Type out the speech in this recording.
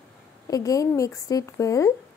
Again mix it well.